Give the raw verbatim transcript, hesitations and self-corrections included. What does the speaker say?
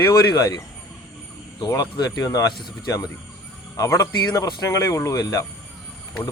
ഒരു കാര്യം, തോളത്ത് തട്ടി ഒന്ന് ആശ്വസിപ്പിച്ചാൽ മതി. അവിടെ തീരുന്ന പ്രശ്നങ്ങളേ ഉള്ളൂ എല്ലാം. അതുകൊണ്ട്.